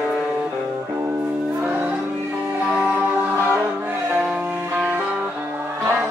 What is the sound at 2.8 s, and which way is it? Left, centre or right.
Music, right.